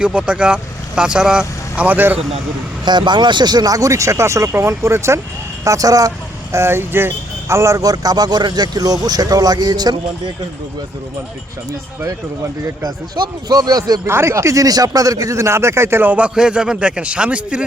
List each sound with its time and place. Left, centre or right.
0.0 s speech: centre
2.8 s a man's voice: right
6.5 s a man's voice: right
12.8 s a man's voice: right
14.1 s speech: right
16.0 s speech: centre